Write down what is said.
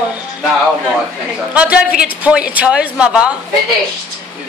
No, I'm right, thanks. Oh, don't forget to point your toes, Mother. Finished!